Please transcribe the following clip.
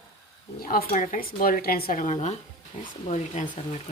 Of ಮಾಡುವ friends. ಬೌಲಿಗೆ transfer ಮಾಡುವ friends. ಬೌಲಿಗೆ transfer ಮಾಡ್ಕೊಂಡು.